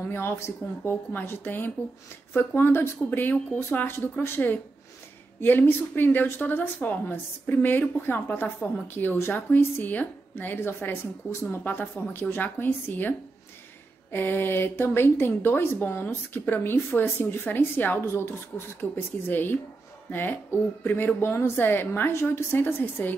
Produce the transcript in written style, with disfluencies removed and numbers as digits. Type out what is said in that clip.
Home office com um pouco mais de tempo, foi quando eu descobri o curso Arte do Crochê. E ele me surpreendeu de todas as formas. Primeiro, porque é uma plataforma que eu já conhecia, né? Eles oferecem um curso numa plataforma que eu já conhecia. Também tem dois bônus, que para mim foi assim o diferencial dos outros cursos que eu pesquisei, né? O primeiro bônus é mais de 800 receitas.